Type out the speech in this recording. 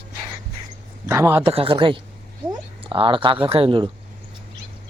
దామా అద్ద కాకరకాయ, ఆడ కాకరకాయ ఉంది చూడు.